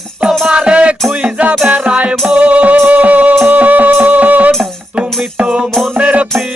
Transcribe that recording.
তোমারে খুইজা বেড়ায় মন, তুমি তো মনের।